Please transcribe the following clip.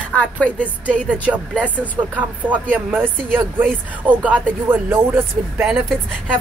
I pray this day that your blessings will come forth, your mercy, your grace, oh God, that you will load us with benefits.